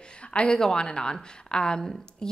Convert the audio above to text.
I could go on and on.